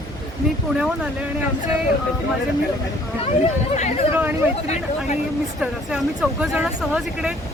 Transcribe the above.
मी पुण्याहून आले आणि आमचे माझे मित्र आणि मैत्रीण आणि मिस्टर असे आम्ही चौघंजणं सहज इकडे.